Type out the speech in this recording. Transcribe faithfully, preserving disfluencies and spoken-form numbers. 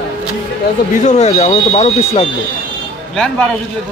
তাহলে তো বিজোড় হয়ে যায়, আমাদের তো বারো পিস লাগবে। লেন বারো পিস।